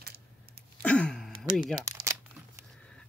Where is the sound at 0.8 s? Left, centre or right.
Centre.